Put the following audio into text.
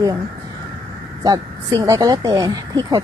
เรือง จากสิ่งใดก็แล้วแต่ที่เขา